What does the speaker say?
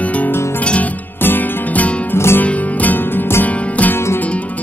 (no speech)